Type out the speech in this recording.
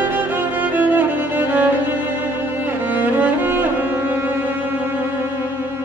(no speech)